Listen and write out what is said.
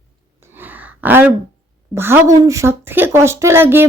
আর ভাবুন, সবথেকে কষ্ট লাগে।